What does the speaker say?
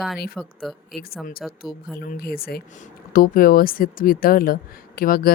आणि फक्त 1 चमचा तूप घालून घ्यायचं आहे. तूप व्यवस्थित वितळलं किंवा.